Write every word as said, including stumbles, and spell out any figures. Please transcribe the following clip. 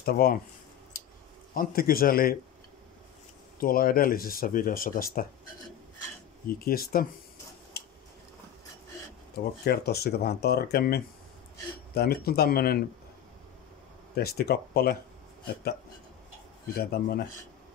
Vaan. Antti kyseli tuolla edellisessä videossa tästä jikistä. Voin kertoa siitä vähän tarkemmin. Tää nyt on tämmönen testikappale, että miten tämmönen.